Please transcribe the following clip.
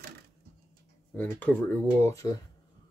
And then cover it with water.